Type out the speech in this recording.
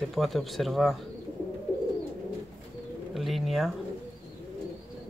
Se poate observa linia.